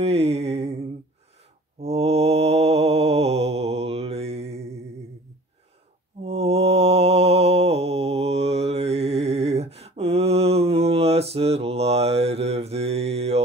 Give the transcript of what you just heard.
Holy, holy, blessed light of the